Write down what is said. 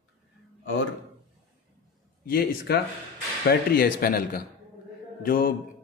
और ये इसका बैटरी है इस पैनल का, जो।